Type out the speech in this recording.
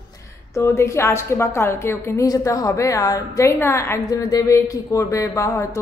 তো দেখি আজকে বা কালকে ওকে নিয়ে যেতে হবে। আর জানি না একদিনে দেবে কি করবে, বা হয়তো।